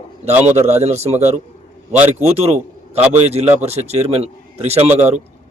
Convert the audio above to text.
దామోదర్ రాజనరసింహ గారు, వారి కూతురు కాబోయే జిల్లా పరిషత్ చైర్మన్ త్రిషమ్మ గారు.